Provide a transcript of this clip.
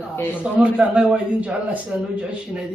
So marka annaga waa idin jecelnahay sidaa noo jeceshiina.